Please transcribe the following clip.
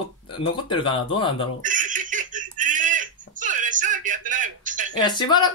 残ってるかな、どうなんだろう。そうだよね、しばらくやってないもんね。いや、しばらく。